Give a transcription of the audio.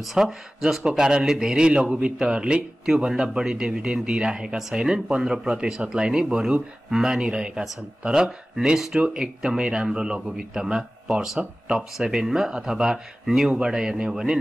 छ, जसको कारणले धेरै लघुवित्तहरूले त्योभन्दा बढी डिभिडेन्ड दिइराखेका छैनन्, 15%लाई नै बरु मानिरहेका छन्। तर नेस्टो एकदमै राम्रो लघुवित्तमा पर्छ, टप 7मा अथवा न्यूबाट हेर्ने हो भने।